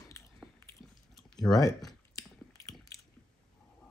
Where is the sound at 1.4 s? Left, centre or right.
Centre.